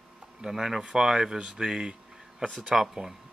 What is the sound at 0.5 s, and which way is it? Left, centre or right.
Speech, centre.